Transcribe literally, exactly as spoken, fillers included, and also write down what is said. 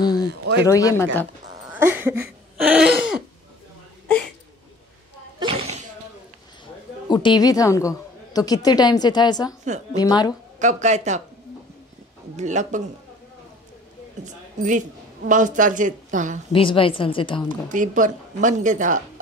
रोइए मत आप। वो टीबी था उनको, तो कितने टाइम से था ऐसा बीमार हो? कब का था, लगभग बीस बाईस साल से था। बीस बाईस साल से था उनको। पर बन गया था।